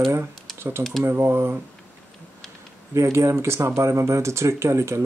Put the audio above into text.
Så att de kommer reagera mycket snabbare. Man behöver inte trycka lika.